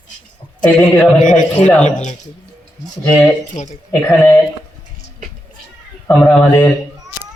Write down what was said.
এই দিনটির অপেক্ষায় ছিলাম যে এখানে আমরা আমাদের।